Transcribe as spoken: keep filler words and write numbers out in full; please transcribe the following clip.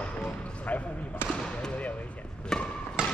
说财富密码。我觉得有点危险。对。